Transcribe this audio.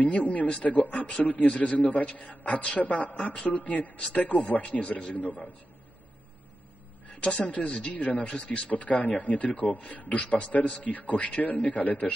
Nie umiemy z tego absolutnie zrezygnować, a trzeba absolutnie z tego właśnie zrezygnować. Czasem to jest dziw, że na wszystkich spotkaniach, nie tylko duszpasterskich, kościelnych, ale też